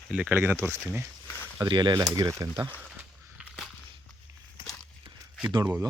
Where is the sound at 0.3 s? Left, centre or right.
Right.